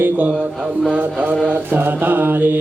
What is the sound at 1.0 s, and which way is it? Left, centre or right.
Mantra, right.